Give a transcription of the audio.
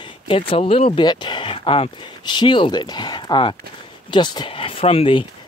It's a little bit shielded just from the